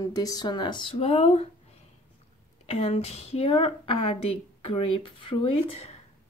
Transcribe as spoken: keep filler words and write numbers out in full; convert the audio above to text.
This one as well. And here are the grapefruit.